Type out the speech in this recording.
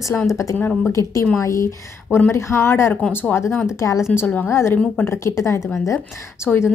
வந்து பார்த்திங்கன்னா ரொம்ப கெட்டியமாகி ஒரு மாதிரி ஹார்டாக இருக்கும். ஸோ அதுதான் வந்து கேலஸ்ன்னு சொல்லுவாங்க. அதை ரிமூவ் பண்ணுற கிட்டு தான் இது வந்து. ஸோ இது வந்து.